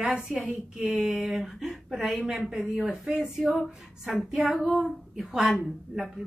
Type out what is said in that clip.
Gracias, y que por ahí me han pedido Efesios, Santiago y Juan, la